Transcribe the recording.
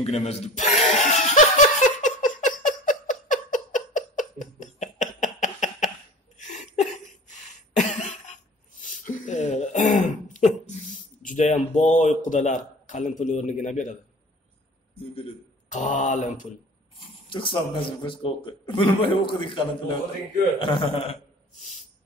Mumkin emas deb. Judayam boy qudalar qalin pul o'rniga nima beradi? Nima beradi? Qalin pul. Hisoblasin, boshqa o'qi. Buni boya o'qidik, qalin pul. O'qiding-ku.